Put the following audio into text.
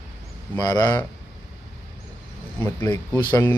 મારા એટલે કુસંગની.